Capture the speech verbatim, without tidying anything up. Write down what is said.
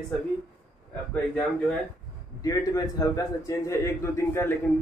सभी आपका एग्जाम जो है डेट में हल्का सा चेंज है एक दो दिन का, लेकिन।